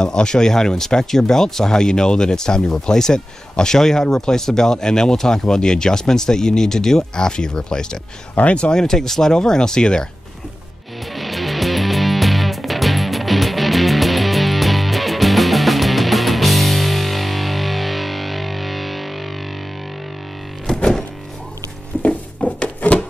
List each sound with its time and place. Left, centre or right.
0.0 s speech: centre
8.4 s speech: left
8.7 s speech: centre
11.1 s music: centre
20.6 s music: centre
22.0 s a sound: left